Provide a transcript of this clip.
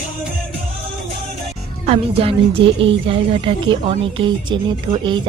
আমি জানি যে এই জায়গাটাকে অনেকেই চেনে, তো এই।